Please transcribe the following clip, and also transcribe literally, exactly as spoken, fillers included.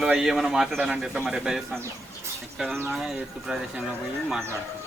అయ్యి ఏమైనా మాట్లాడాలంటే ఎట్లా మరి, ఎట్లా చేస్తాను? ఎక్కడన్నా ఎత్తు ప్రదేశంలో పోయి మాట్లాడతాం.